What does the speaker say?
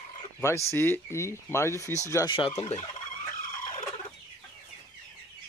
Vai ser e mais difícil de achar também.